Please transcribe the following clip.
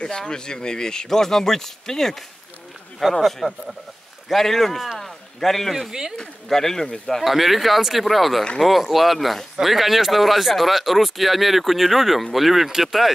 Эксклюзивные вещи. Должен быть спиннинг хороший. Гарри Люмис. Гарри Люмис. Гарри Люмис, да. Американский, правда. Ну, ладно. Мы, конечно, русские Америку не любим, мы любим Китай.